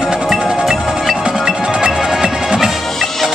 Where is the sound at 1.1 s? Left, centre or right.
Centre.